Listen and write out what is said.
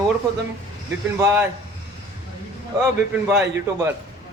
ઓળખો તમે બિપિનભાઈ? ઓ બિપિનભાઈ યુટ્યુબર.